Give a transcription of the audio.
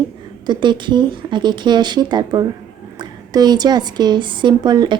তো দেখি আগে খেয়ে আসি তারপর। তো এই যে আজকে সিম্পল।